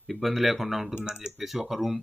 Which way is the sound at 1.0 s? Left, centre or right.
Right.